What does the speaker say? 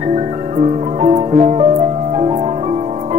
(no speech)